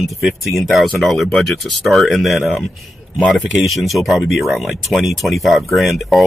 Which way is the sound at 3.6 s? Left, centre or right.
Centre.